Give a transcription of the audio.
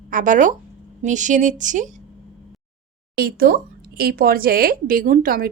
আবারও মিশিয়ে নিচ্ছি। এই তো এই পর্যায়ে বেগুন টমেটো।